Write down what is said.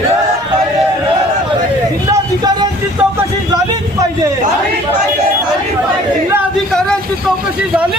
जिल्हाधिकाऱ्यांची चौकशी झालीच पाहिजे. जिल्हाधिकाऱ्यांची चौकशी झाली.